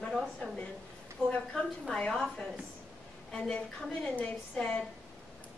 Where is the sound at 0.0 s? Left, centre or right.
Centre.